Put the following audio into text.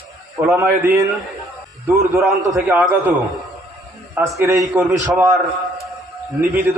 ওলামায়ে দ্বীন, দূর দূরান্ত থেকে আগত আজকের এই কর্মী সভার নিবেদিত।